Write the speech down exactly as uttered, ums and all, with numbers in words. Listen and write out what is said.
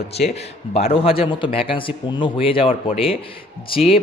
হচ্ছে বারো হাজার মতো ভ্যাকান্সি পূর্ণ হয়ে যাওয়ার পরে যে।